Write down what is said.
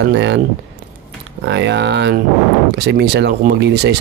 Ayan. Ayan. Kasi minsan lang ako maglinis sa